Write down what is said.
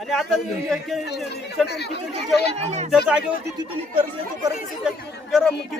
आणि आता सेंट्रल किचनचं जेवण त्या जागेवरती तिथून इथपर्यंत येतो, परत त्यात गरम.